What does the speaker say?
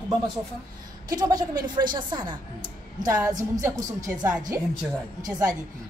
Kubamba sofa? Kitu ambacho kimenifurahisha sana, nitazungumzia kuhusu mchezaji. Mchezaji. Mchezaji.